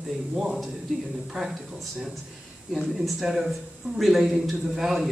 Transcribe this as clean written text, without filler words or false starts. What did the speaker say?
They wanted in a practical sense, instead of relating to the value.